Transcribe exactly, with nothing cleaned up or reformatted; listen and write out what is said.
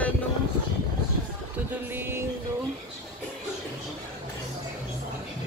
Tudo lindo.